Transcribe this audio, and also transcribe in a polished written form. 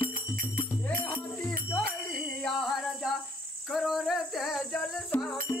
ये हाथी जोड़ी राजा करो रे ते जल स्वामी।